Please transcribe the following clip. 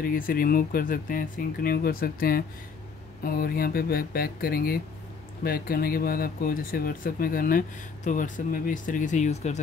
तरीके से रिमूव कर सकते हैं, सिंक न्यू कर सकते हैं। और यहाँ पे बैक करेंगे, बैक करने के बाद आपको जैसे व्हाट्सएप में करना है तो व्हाट्सएप में भी इस तरीके से यूज़ कर सकते हैं।